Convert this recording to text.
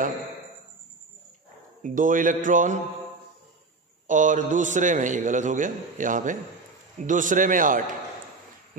2 electron और दूसरे में, ये गलत हो गया यहाँ पे, दूसरे में 8।